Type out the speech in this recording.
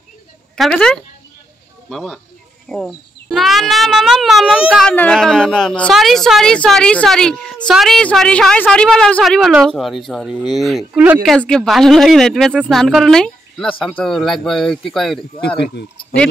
কার কাছে? মামা। ও না না মামা, মামাম কার না না। Sorry sorry sorry sorry sorry sorry, সবাই সরি বলো, সরি বলো। Sorry sorry. কুলককে আজকে ভালো লাগে না। তুমি আজকে স্নান করো নাই? না, শান্ত লাগবে কি কয়।